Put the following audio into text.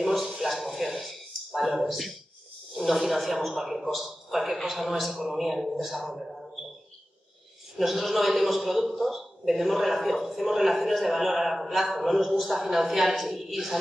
Las emociones, valores. No financiamos cualquier cosa. Cualquier cosa no es economía ni un desarrollo para nosotros. Nosotros no vendemos productos, vendemos relaciones, ofrecemos relaciones de valor a largo plazo. No nos gusta financiar y salir.